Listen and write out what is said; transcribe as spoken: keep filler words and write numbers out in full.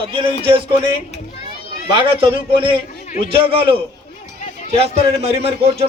సద్వినియోగం చేసుకొని బాగా చదువుకొని ఉద్యోగాలు చేస్తారని మరీ మరి కోరుచు.